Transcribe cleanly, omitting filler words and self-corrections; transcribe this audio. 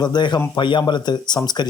മൃതദേഹം പയ്യാമ്പലത്ത് സംസ്കരിച്ചു.